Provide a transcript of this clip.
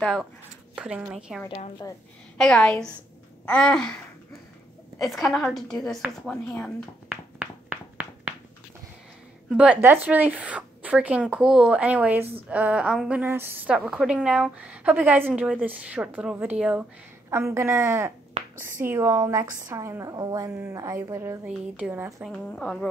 About putting my camera down, but hey guys, it's kind of hard to do this with one hand. But that's really freaking cool. Anyways, I'm gonna stop recording now. Hope you guys enjoyed this short little video. I'm gonna see you all next time when I literally do nothing on